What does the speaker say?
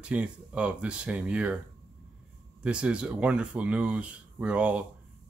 13th of this same year. This is wonderful news. We're all